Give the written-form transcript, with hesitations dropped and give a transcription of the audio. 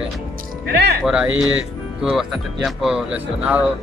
Por ahí tuve bastante tiempo lesionado.